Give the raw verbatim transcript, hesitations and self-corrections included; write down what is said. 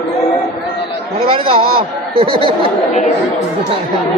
మన বাড়িদা।